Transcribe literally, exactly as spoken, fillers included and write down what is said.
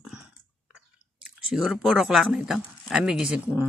Siguro four o'clock na ito. Ay, may gising kung.